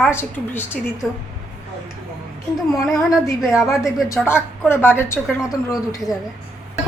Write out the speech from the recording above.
একটু বৃষ্টি দিত, কিন্তু মনে হয় না দিবে। আবার দেখবে ঝটাক করে বাঘের চোখের মতন রোদ উঠে যাবে।